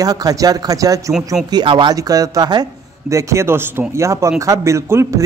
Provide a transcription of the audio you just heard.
यह खचर खचर चूं चूं की आवाज़ करता है। देखिए दोस्तों, यह पंखा बिल्कुल फ्री।